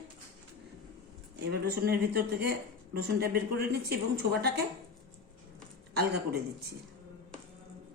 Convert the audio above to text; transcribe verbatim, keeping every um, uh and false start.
এবার রসুনের ভিতর থেকে রসুনটা বের করে নিচ্ছি এবং ছোবাটাকে আলগা করে দিচ্ছি।